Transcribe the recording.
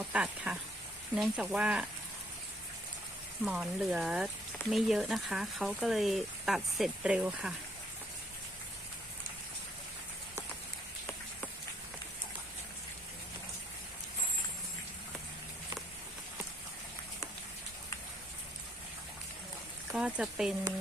ตัดค่ะ เนื่องจากว่า หมอนเหลือไม่เยอะนะคะ เขาก็เลยตัดเสร็จเร็วค่ะ ก็จะเป็น